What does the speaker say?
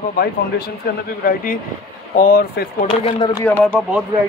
भाई फाउंडेशन के अंदर भी वैरायटी और फेस पाउडर के अंदर भी हमारे पास बहुत वैरायटी।